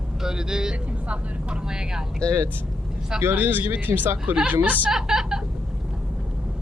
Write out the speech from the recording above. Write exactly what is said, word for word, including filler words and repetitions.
Öyle de Timsahları korumaya geldik. Evet. Timsah Gördüğünüz gibi timsah koruyucumuz.